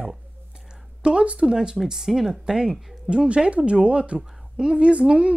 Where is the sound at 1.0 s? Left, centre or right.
Right.